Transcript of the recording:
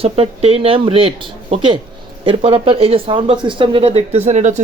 আপনার 10M rate, ওকে। এরপর আপনার এই যে sound box system যেটা দেখতেছেন, এটা হচ্ছে।